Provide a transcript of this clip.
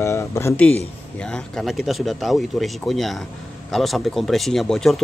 Berhenti ya, karena kita sudah tahu itu resikonya. Kalau sampai kompresinya bocor tuh.